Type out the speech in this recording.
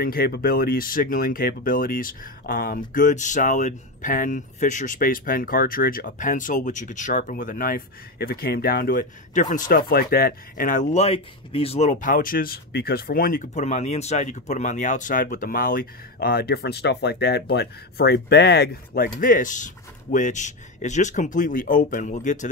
Capabilities, signaling capabilities, good solid pen, Fisher Space Pen cartridge, a pencil, which you could sharpen with a knife if it came down to it, different stuff like that. And I like these little pouches because, for one, you could put them on the inside, you could put them on the outside with the MOLLE, different stuff like that. But for a bag like this, which is just completely open, we'll get to